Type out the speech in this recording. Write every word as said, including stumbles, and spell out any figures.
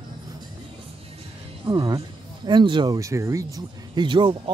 All right. Enzo's here. He, he drove